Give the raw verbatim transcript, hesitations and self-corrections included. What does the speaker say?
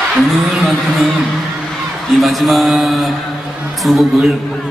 오늘만큼은 이 마지막 두 곡을.